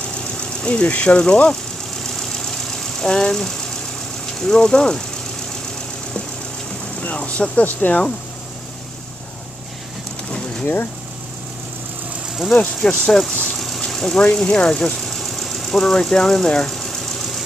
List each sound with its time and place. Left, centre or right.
0.4 s speech: left
2.1 s engine: centre
4.4 s speech: centre
7.0 s speech: left
12.7 s speech: centre
13.7 s a sound: centre
14.2 s speech: centre
15.0 s engine: centre